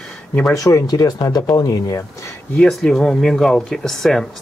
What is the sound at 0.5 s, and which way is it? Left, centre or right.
Speech, left.